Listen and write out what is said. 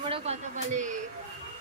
বড় কথা বলে।